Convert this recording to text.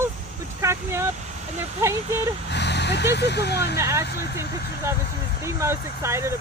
Which cracked me up, and they're painted. But this is the one that Ashley's seen pictures of and she was the most excited